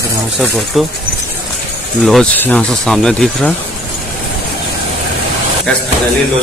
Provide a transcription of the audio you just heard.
यहाँ से go to laws यहाँ से सामने दिख रहा है। Finally laws.